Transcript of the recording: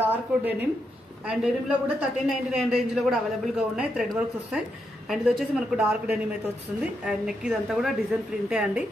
Dark denim and డెనిమ్లో కూడా 1399 రేంజ్లో కూడా అవైలబుల్గా ఉన్నాయి. థ్రెడ్ వర్క్స్ వస్తాయి. అండ్ ఇది వచ్చేసి మనకు డార్క్ డెనిమ్ అయితే వస్తుంది. అండ్ నెక్ ఇదంతా కూడా డిజైన్ ప్రింటే అండి.